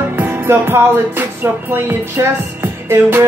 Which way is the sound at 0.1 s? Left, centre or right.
Right.